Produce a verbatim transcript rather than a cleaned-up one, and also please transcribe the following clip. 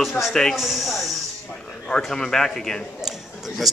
Those mistakes are coming back again. The